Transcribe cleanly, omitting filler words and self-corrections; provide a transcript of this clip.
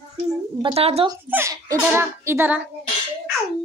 बता दो, इधर आ, इधर आ।